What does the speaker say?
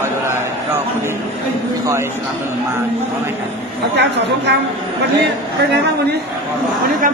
อยดูแลก็คนที่คอยสนับสนุนมาเขาให้กัน อาจารย์สอนสงครามวันนี้เป็นไงบ้างวันนี้ ทำ